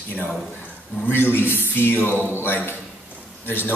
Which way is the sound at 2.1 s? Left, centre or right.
Right.